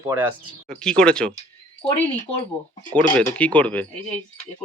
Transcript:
পরে আসছি। তো কি করেছো? করিনি, করবো। করবে তো কি করবে? এই যে।